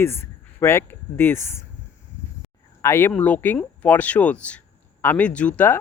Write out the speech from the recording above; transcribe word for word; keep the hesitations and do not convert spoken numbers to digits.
Pack this. I am looking for shoes. আমি জুতা।